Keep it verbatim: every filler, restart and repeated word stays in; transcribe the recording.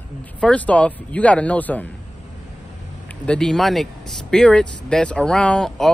First off, you gotta know something. The demonic spirits that's around all.